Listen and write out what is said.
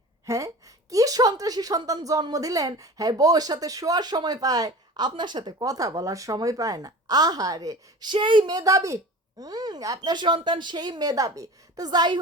হ্যাঁ, কি সন্ত্রাসী সন্তান জন্ম দিলেন। হ্যাঁ, বউয়ের সাথে শোয়ার সময় পায়, আপনার সাথে কথা বলার সময় পায় না। আহারে, সেই মেধাবী, আপনার সন্তান সেই মেধাবী। তো যাই।